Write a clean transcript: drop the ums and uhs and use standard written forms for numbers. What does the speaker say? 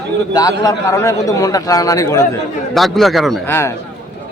দাগলার কারণে কিন্তু মনটা টানাটানি করেছে। দাগগুলোর কারণে। হ্যাঁ।